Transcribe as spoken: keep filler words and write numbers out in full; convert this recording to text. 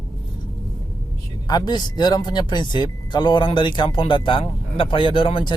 Sini. Habis dia orang punya prinsip, kalau orang dari kampung datang, ndak payah dia orang mencari.